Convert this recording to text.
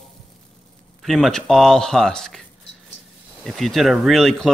Pretty much all husk. If you did a really close